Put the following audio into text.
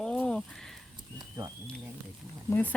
จอดมันแรงได้ทุกวัน มือ